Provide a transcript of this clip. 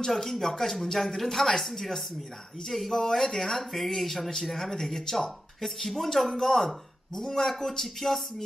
적인 몇 가지 문장들은 다 말씀드렸습니다. 이제 이거에 대한 variation을 진행하면 되겠죠. 그래서 기본적인 건 무궁화 꽃이 피었습니다.